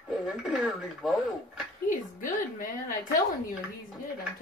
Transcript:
Yeah, you're getting removed. He is good, man. I telling you, he's good. I'm